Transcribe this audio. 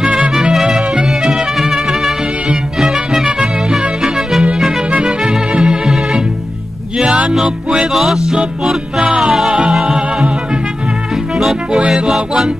Ya no puedo soportar, no puedo aguantar.